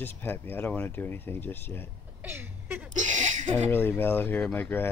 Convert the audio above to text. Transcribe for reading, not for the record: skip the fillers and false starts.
Just pet me. I don't want to do anything just yet. I'm really mellow here in my grass.